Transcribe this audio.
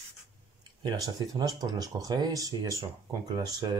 Y las aceitunas pues las cogéis y eso, con que las